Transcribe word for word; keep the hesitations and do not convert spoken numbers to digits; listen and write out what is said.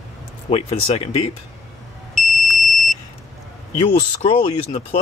Wait for the second beep. You will scroll using the plus.